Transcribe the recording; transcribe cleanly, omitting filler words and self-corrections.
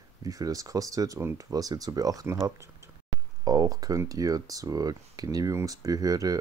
wie viel es kostet und was ihr zu beachten habt. Auch könnt ihr zur Genehmigungsbehörde,